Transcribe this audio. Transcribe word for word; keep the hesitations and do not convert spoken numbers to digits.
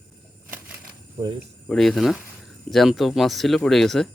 পড়ে গেছে। পড়ে গেছে না? জ্যান্ত মাছ ছিল, পড়ে গেছে।